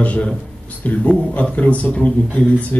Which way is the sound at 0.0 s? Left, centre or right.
Left.